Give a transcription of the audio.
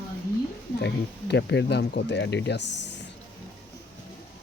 দেখেন ক্যাপের দাম কত, অ্যাডিডাস।